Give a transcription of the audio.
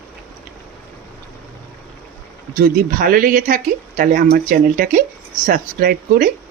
যদি ভালো লেগে থাকে তাহলে আমার চ্যানেলটাকে সাবস্ক্রাইব করে।